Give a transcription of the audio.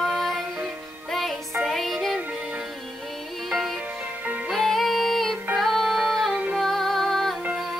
They say to me, away from all.